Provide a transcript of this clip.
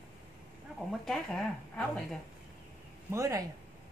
Áo còn mới cát à, áo này kìa. Mới đây.